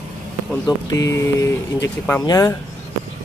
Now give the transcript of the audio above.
Untuk di injeksi pumpnya.